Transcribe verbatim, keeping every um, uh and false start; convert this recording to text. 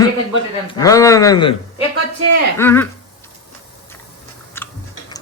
એક જ બટેટાનું શાક. નહીં નહીં નહીં નહીં. એક જ છે. હમ.